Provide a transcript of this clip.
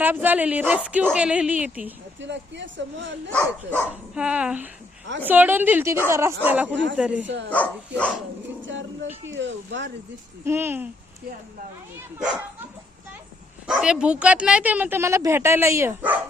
खराब झालेली, रेस्क्यू केलेली आहे ती. तिला केस लय येत. हा, सोडून दिली ती तिथं रस्त्याला कुणीतरी. विचारलं की भारी दिसती. तेल लावलं की. ते भुकत नाही, ते म्हणते मला भेटायला ये.